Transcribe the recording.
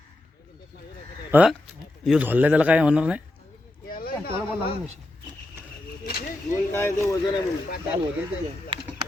हा, यो झोललाय, त्याला काय होणार नाही. काय ते वजन आहे म्हणून. वजन किती आहे?